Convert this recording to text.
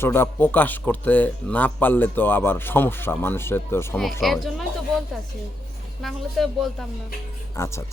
প্রকাশ করতে না পারলে তো আবার সমস্যা, মানুষের তো সমস্যা হয়। এর জন্যই তো বলতাছি, না হলে তো বলতাম না। আচ্ছা।